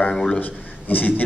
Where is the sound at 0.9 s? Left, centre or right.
Left.